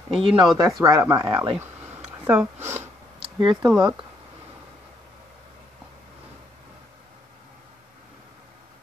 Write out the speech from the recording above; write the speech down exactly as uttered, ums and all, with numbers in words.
And you know that's right up my alley. So here's the look.